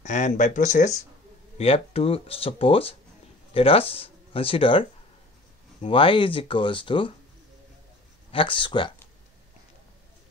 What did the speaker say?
And by process we have to suppose, let us consider y is equals to x square.